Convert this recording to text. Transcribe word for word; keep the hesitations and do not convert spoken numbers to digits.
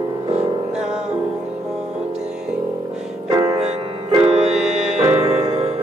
Now one more day, and when you're here.